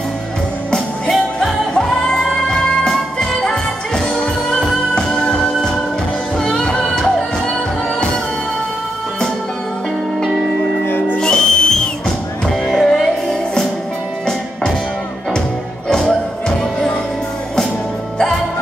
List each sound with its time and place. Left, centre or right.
0.7 s music: centre
11.1 s music: centre
15.9 s music: centre